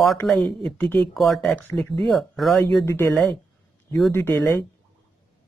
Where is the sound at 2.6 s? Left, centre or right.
Centre.